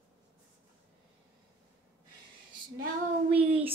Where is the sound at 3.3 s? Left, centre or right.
Centre.